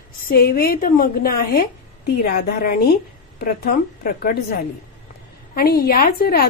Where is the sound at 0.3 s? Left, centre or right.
Left.